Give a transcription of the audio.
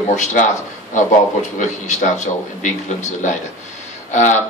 Morsstraat naar Bouwpoortsbrugje, je staat zo in winkelend Leiden.